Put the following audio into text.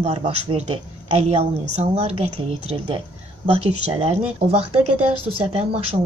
Baş verdi. Əliyalın insanlar qətlə yetirildi. Bakı küçələrini o vaxta qədər su səpən maşınlar.